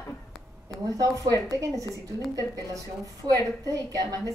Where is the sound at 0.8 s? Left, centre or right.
Right.